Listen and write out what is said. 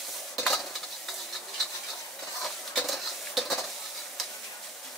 (no speech)